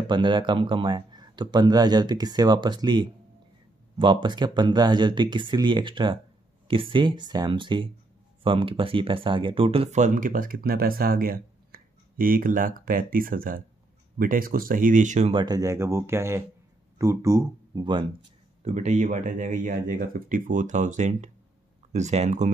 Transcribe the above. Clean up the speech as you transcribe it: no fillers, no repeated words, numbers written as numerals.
15 कम कमाया, तो 15,000 रुपये किससे वापस लिए, वापस क्या 15,000 रुपये किससे लिए एक्स्ट्रा, किससे, सैम से। फर्म के पास ये पैसा आ गया। टोटल फर्म के पास कितना पैसा आ गया, 1,35,000। बेटा इसको सही रेशियो में बांटा जाएगा, वो क्या है 2 2 1। तो बेटा ये बांटा जाएगा, ये आ जाएगा 54,000 जैन को।